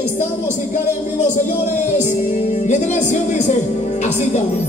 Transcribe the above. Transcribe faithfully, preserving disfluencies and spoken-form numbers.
Está musical en vivo, señores. Y esta canción dice así también.